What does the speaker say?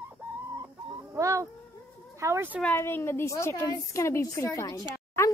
Well, how we're surviving with these chickens is gonna be pretty fine. I'm